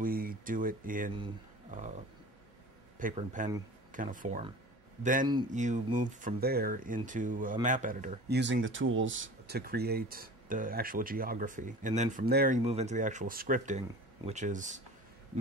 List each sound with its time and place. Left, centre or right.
0.0 s speech: right
3.0 s speech: centre